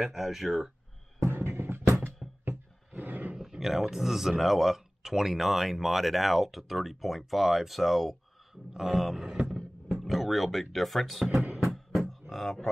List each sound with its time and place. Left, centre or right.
0.0 s speech: centre
1.2 s music: right
2.2 s a sound: centre
2.9 s roar: right
3.3 s speech: centre
11.2 s music: centre